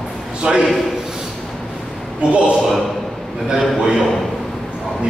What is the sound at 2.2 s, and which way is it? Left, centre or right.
Speech, right.